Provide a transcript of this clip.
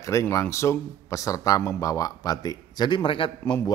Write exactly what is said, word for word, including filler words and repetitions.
Kering langsung peserta membawa batik. Jadi mereka membuat.